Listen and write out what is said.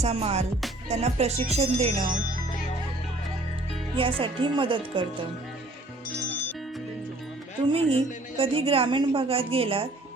माल, त्यांना प्रशिक्षण देणं यासाठी मदत करतं. तुम्हीही कधी ग्रामीण भागात गेलात.